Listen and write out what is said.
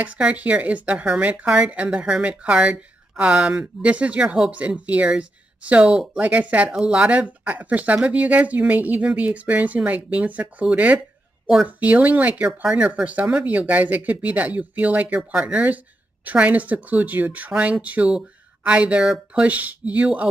Next card here is the Hermit card, and the Hermit card, this is your hopes and fears. So like I said, a lot of, for some of you guys, you may even be experiencing like being secluded or feeling like your partner. For some of you guys, it could be that you feel like your partner's trying to seclude you, trying to either push you